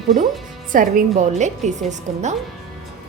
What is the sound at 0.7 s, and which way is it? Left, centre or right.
A woman's voice, right.